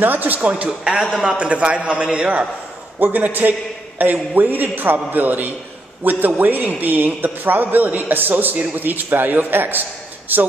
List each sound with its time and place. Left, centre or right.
0.0 s a man's voice: right
0.7 s a man's voice: centre
1.4 s a man's voice: right